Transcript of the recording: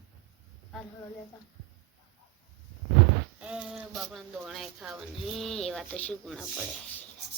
હાલ હળો લેતા. એ બાપડા દોણાય ખાવા નહીં, એવા તો શું ગુણા પડે.